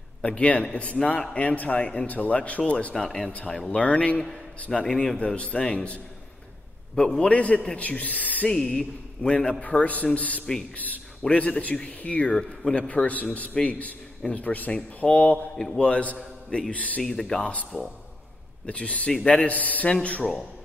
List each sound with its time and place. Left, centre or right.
0.2 s a man's voice: left
3.8 s speech: left
4.6 s a man's voice: centre
5.2 s speech: left
7.2 s speech: left
8.5 s a man's voice: centre; by 15.0 s left
15.0 s speech: left
15.5 s a man's voice: centre
15.8 s speech: left
17.0 s a man's voice: centre
18.7 s a man's voice: left